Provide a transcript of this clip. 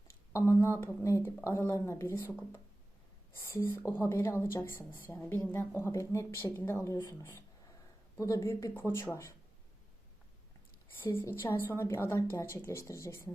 Ama ne yapıp ne edip aralarına biri sokup siz o haberi alacaksınız. Yani birinden o haberi net bir şekilde alıyorsunuz. Burada büyük bir koç var. Siz 2 ay sonra bir adak gerçekleştireceksiniz.